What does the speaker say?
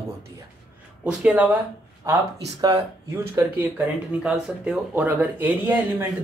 होती है। उसके अलावा आप इसका यूज करके करंट निकाल सकते हो, और अगर एरिया एलिमेंट।